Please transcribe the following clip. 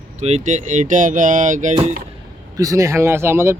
তো এইটার গাড়ির পিছনে হেলনা আছে আমাদের।